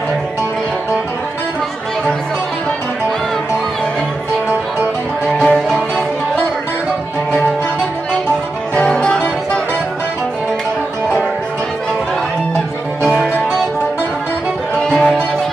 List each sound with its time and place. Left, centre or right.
5.2 s music: centre
8.7 s music: centre
14.9 s music: centre